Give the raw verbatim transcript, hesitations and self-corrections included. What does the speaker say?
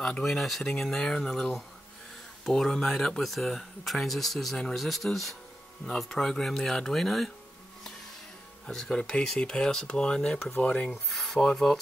Arduino sitting in there and the little board I made up with the transistors and resistors. And I've programmed the Arduino. I've just got a P C power supply in there providing five volts.